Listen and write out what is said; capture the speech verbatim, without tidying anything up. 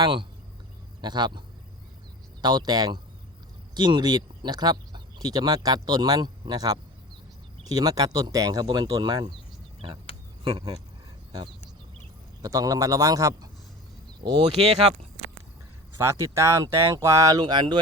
ง นะครับ เตาแตง จิ้งหรีดนะครับ ที่จะมากัดต้นมันนะครับ ที่จะมากัดต้นแตงครับบ่เป็นต้นมันนะครับ ครับ ก็ต้องระมัดระวังครับ โอเคครับ ฝากติดตามแตงกวาลุงอันด้วย